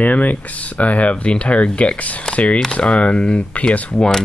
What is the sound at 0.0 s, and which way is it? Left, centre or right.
Speech, left.